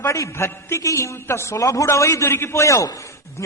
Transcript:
భక్తికి ఇంత సులభుడవై దొరికిపోయావు.